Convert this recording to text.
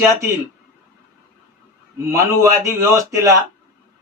देशातील मनुवादी व्यवस्थेला.